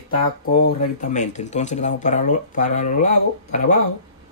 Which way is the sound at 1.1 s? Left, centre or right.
Centre.